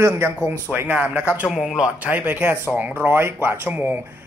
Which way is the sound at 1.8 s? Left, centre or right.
Right.